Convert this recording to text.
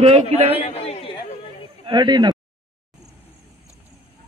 ᱠᱮᱫᱟ᱾ ᱟᱹᱰᱤ ᱱᱟᱯᱟᱭ।